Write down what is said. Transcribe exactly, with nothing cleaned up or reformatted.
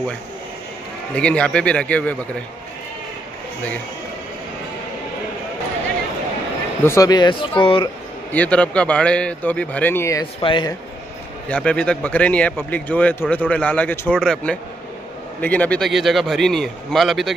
हुआ है, लेकिन यहाँ पे भी रखे हुए बकरे। देखिए दोस्तों, अभी एस फोर ये तरफ का बाड़े तो अभी भरे नहीं है, एस फाइव है। यहाँ पे अभी तक बकरे नहीं है। पब्लिक जो है थोड़े थोड़े ला ला के छोड़ रहे अपने, लेकिन अभी तक ये जगह भरी नहीं है, माल अभी तक।